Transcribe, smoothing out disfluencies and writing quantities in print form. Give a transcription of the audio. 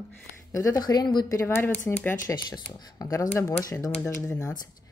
И вот эта хрень будет перевариваться не 5-6 часов, а гораздо больше, я думаю, даже 12.